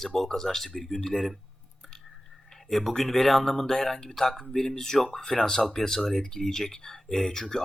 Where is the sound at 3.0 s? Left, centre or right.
Centre.